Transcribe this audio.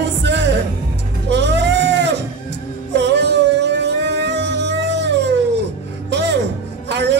Say, oh, oh, oh.